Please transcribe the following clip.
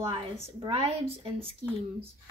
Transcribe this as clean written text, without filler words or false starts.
Lies, bribes, and schemes.